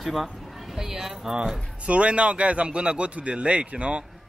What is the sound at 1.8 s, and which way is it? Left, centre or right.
A man's voice, right.